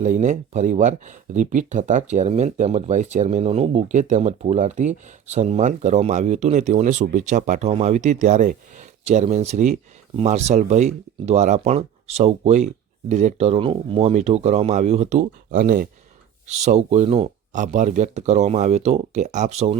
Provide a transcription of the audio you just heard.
લઈને ફરીવાર રિપીટ થતા ચેરમેન તેમજ વાઇસ ચેરમેનોનું બુકે તેમજ ફૂલહારથી સન્માન કરવામાં આવ્યું હતું અને તેઓને શુભેચ્છા પાઠવવામાં આવી હતી. ત્યારે ચેરમેન શ્રી માર્શલભાઈ દ્વારા પણ સૌ કોઈ ડિરેક્ટરોનું મોં મીઠું કરવામાં આવ્યું હતું અને સૌ કોઈનો આભાર વ્યક્ત કરવામાં આવ્યો હતો કે આપ સૌનો.